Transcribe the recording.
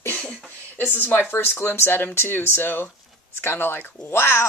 This is my first glimpse at him too, so it's kind of like, wow!